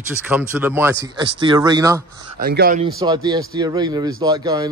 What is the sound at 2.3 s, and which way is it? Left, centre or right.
Speech, right.